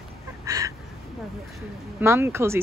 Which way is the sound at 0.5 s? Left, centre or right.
Centre.